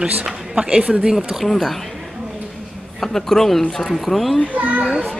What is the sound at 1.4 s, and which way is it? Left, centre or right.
Speech, centre.